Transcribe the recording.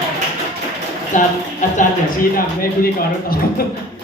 อาจารย์อย่าชี้นำให้พิธีกรต้องตอบ